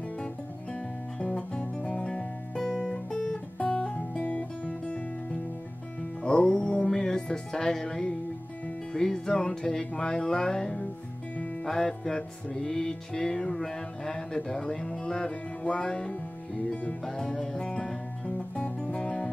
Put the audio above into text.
Oh, Mr. Sagley, please don't take my life. I've got three children and a darling loving wife. He's a bad man.